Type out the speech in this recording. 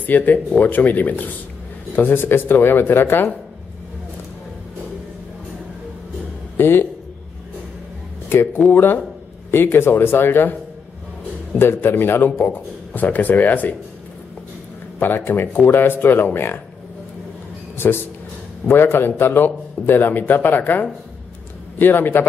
7 u 8 milímetros. Entonces este lo voy a meter acá y que cubra y que sobresalga del terminal un poco, o sea que se vea así, para que me cubra esto de la humedad. Entonces voy a calentarlo de la mitad para acá y de la mitad para